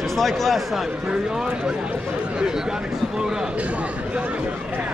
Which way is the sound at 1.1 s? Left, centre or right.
Centre.